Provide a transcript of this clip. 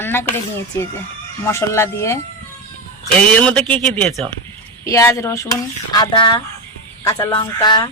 রান্না করে নিয়েছি এই যে মশলা দিয়ে। এর মধ্যে কি কি দিয়েছো? পেঁয়াজ, রসুন, আদা, কাঁচা লঙ্কা।